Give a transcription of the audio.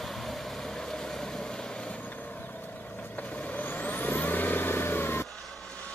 (no speech)